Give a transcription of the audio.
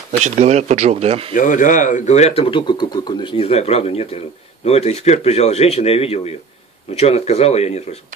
Значит, говорят, поджог, да? Да, говорят, там бутылку какую-то, не знаю, правда, нет. Ну, это эксперт приезжала, женщина, я видел ее. Ну, что она сказала, я не слышал.